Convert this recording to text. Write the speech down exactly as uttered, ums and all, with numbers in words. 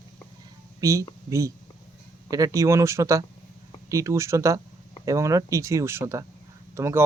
P V, এটা T one উষ্ণতা, টি two উষ্ণতা এবং এটা টি থ্রি উষ্ণতা। তোমাকে।